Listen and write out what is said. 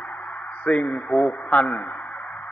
สิ่งผูกพัน